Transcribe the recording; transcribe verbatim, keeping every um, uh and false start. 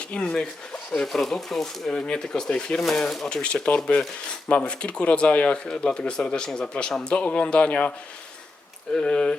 Innych produktów, nie tylko z tej firmy. Oczywiście torby mamy w kilku rodzajach, dlatego serdecznie zapraszam do oglądania.